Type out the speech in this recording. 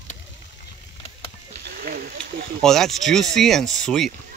Oh, that's juicy and sweet.